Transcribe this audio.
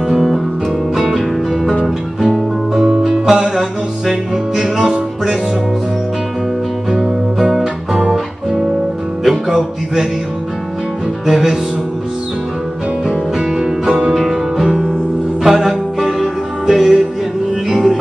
Para no sentirnos presos de un cautiverio de besos, para quererte bien libre.